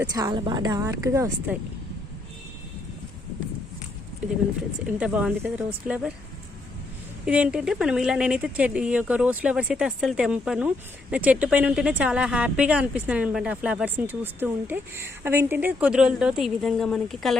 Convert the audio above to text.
చాలా బాగా డార్క్గా వస్తాయి. ఇదిగోండి ఫ్రెండ్స్, ఎంత బాగుంది కదా రోజ్ ఫ్లవర్. ఇదేంటంటే మనం ఇలా నేనైతే ఈ యొక్క రోజ్ ఫ్లవర్స్ అయితే అస్సలు తెంపను. నా చెట్టు పైన ఉంటేనే చాలా హ్యాపీగా అనిపిస్తుంది అనమాట ఆ ఫ్లవర్స్ని చూస్తూ ఉంటే. అవి ఏంటంటే కొద్ది రోజుల తర్వాత ఈ విధంగా మనకి కలర్.